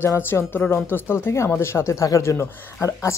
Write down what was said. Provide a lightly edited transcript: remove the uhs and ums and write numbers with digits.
জানাচ্ছি অন্তরের অন্তঃস্থল থেকে আমাদের সাথে থাকার জন্য। আর আজ